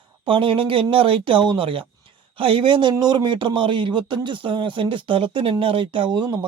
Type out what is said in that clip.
പണിയണമെങ്കിൽ എന്നാ rate ആവുമെന്നറിയാം. ഹൈവേന്ന് 800 metre മാറി 25 cent സ്ഥലത്തിന് എന്നാ റേറ്റ് ആവുമെന്ന് നമുക്ക്.